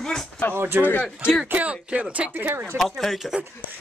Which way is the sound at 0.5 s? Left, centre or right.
Right.